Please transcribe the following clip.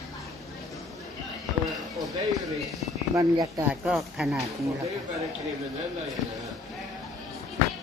Och det är ju risk. บรรยากาศก็ขนาดนี้ แหละ Och det är ju bara kriminella i det här.